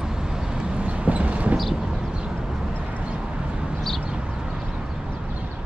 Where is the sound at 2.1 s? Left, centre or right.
Right.